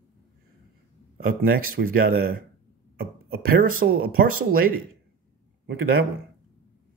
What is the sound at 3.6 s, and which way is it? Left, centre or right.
Speech, right.